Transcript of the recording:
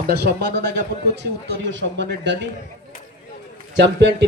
আমরা সম্মাননা জ্ঞাপন করছি উত্তরীয় সম্মানের ডালি চ্যাম্পিয়ন।